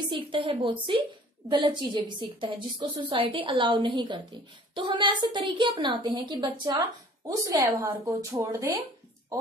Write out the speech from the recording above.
सीखता है, बहुत सी गलत चीजें भी सीखता है जिसको सोसाइटी अलाउ नहीं करती। तो हम ऐसे तरीके अपनाते हैं कि बच्चा उस व्यवहार को छोड़ दे।